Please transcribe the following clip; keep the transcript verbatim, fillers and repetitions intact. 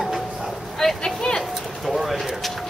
I, I can't. Door right here.